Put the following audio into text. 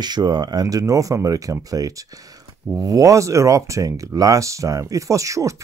And the North American plate was erupting last time. It was short.